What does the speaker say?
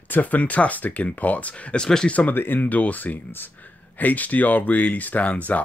to fantastic in parts, especially some of the indoor scenes. HDR really stands out.